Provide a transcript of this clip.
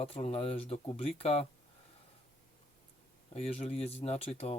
Patrol należy do Kubricka. A jeżeli jest inaczej, to